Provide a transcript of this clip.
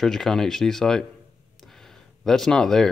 Trijicon HD sight. That's not there.